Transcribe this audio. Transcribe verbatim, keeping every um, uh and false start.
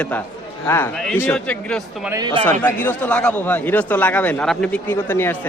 হ্যাঁ, কৃষক। হচ্ছে গৃহস্থ, মানে ও, sorry। আমরা গৃহস্থ লাগাবো ভাই। গৃহস্থ লাগাবেন আর আপনি বিক্রি করতে নিয়ে আসছেন।